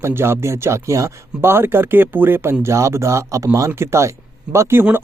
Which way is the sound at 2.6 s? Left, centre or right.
Right.